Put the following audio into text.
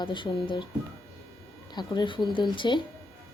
কত সুন্দর ঠাকুরের ফুল তুলছে।